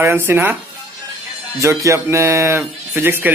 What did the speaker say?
आर्यन सिन्हा, जो कि अपने फिजिक्स के।